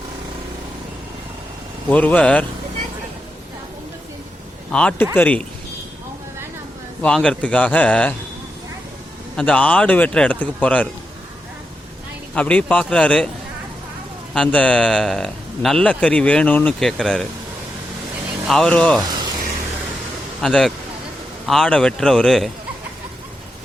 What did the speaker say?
ஒருவர் ஆட்டுக்கறி வாங்கிறதுக்காக அந்த ஆடு வெட்டுற இடத்துக்கு போகிறாரு. அப்படி பார்க்குறாரு. அந்த நல்ல கறி வேணும்னு கேட்குறாரு. அவரோ அந்த ஆடை வெட்டுறவர்.